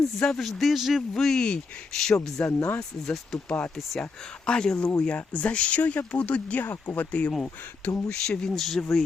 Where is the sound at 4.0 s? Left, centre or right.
Centre.